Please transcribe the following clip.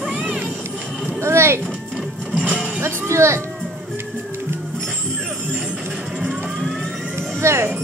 Alright, let's do it. There.